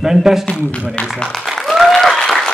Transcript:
Fantastic movie बनेको छ।